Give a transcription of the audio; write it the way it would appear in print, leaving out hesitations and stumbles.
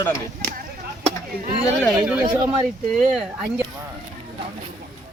இல்ல இல்ல, இதுல சோமாரித்து அங்க.